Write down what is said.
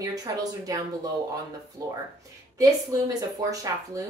Your treadles are down below on the floor. This loom is a 4-shaft loom.